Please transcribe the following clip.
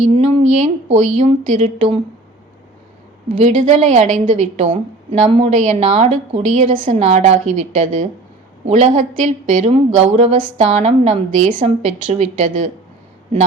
இன்னும் ஏன் பொய்யும் திருட்டும்? விடுதலை அடைந்து விட்டோம். நம்முடைய நாடு குடியரசு நாடாகி விட்டது. உலகத்தில் பெரும் கௌரவ ஸ்தானம் நம் தேசம் பெற்று விட்டது.